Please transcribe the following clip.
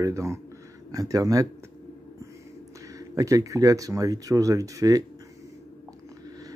Dans Internet. La calculette, si on a vite chose à vite fait.